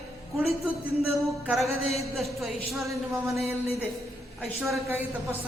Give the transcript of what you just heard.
ಕುಳಿತು ತಿಂದರೂ ಕರಗದೇ ಇದ್ದಷ್ಟು ಐಶ್ವರ್ಯ ನಿಮ್ಮ ಮನೆಯಲ್ಲಿದೆ. ಐಶ್ವರ್ಯಕ್ಕಾಗಿ ತಪಸ್ಸು.